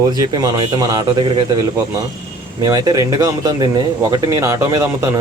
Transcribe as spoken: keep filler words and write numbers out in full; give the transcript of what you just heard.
చెప్పి మనం అయితే మన ఆటో దగ్గరికి అయితే వెళ్ళిపోతున్నాం. మేమైతే రెండుగా అమ్ముతాం దీన్ని. ఒకటి నేను ఆటో మీద అమ్ముతాను.